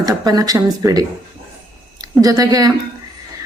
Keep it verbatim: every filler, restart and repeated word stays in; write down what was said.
ತಪ್ಪನ್ನು ಕ್ಷಮಿಸ್ಬಿಡಿ. ಜೊತೆಗೆ.